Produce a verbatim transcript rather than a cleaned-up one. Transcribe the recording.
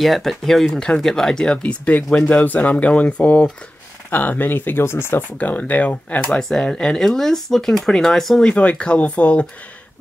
Yet, but here you can kind of get the idea of these big windows that I'm going for. Uh, minifigures and stuff will go in there, as I said. And it is looking pretty nice, only very colorful.